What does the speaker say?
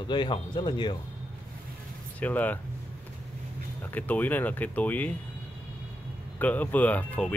Gây hỏng rất là nhiều. Cho nên là cái túi này là cái túi cỡ vừa phổ biến.